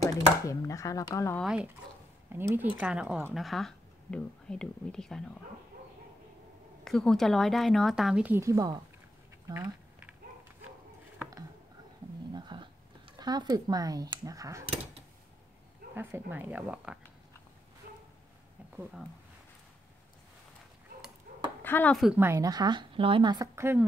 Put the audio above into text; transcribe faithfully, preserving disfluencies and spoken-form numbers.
ก็ดึงเข็มนะคะแล้วก็ร้อย อันนี้วิธีการเอาออกนะคะดูให้ดูวิธีการเอาออก คือคงจะร้อยได้เนาะตามวิธีที่บอก เนาะ อันนี้นะคะ ถ้าฝึกใหม่นะคะ ถ้าฝึกใหม่เดี๋ยวบอกก่อน เดี๋ยวครูเอา ถ้าเราฝึกใหม่นะคะร้อยมาสักครึ่ง